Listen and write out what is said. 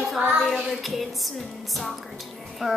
With all the other kids in soccer today.